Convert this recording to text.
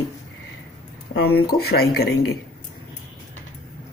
हम इनको फ्राई करेंगे।